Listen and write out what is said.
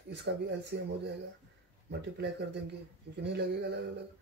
इसका भी LCM हो जाएगा, मल्टीप्लाई कर देंगे क्योंकि नहीं लगेगा अलग अलग।